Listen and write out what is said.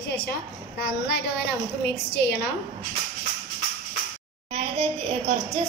ശേഷം നന്നായിട്ട് തന്നെ നമുക്ക് മിക്സ് ചെയ്യണം. ഞാനിത് കുറച്ച്.